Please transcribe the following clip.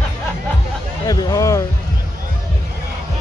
That be hard.